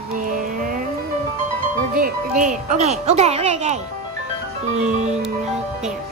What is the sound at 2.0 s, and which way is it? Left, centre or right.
A child's voice, right.